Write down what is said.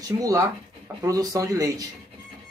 Estimular a produção de leite.